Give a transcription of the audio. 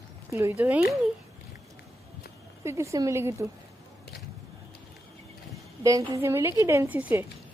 Chloe तो है ही नहीं, फिर किससे मिलेगी तू? डेंसी से मिलेगी? डेंसी से।